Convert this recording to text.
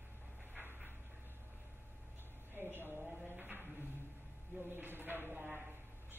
Page 11, you'll need to go back.